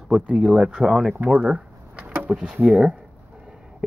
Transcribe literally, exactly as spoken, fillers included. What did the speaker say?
With the electronic motor, which is here.